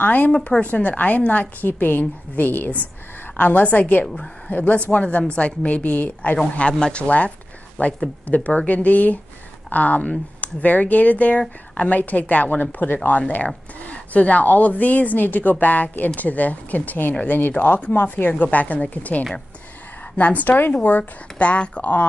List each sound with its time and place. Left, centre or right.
0.0 s a woman's voice: left
4.0 s speech: centre
4.5 s a woman's voice: left
21.4 s speech: left